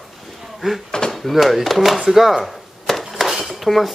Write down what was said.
누나, 이 토마스가 토마스.